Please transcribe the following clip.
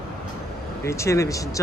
H&M이 진짜.